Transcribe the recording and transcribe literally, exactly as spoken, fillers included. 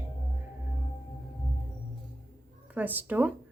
First.